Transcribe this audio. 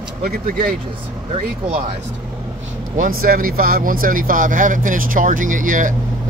Look at the gauges. They're equalized. 175, 175. I haven't finished charging it yet.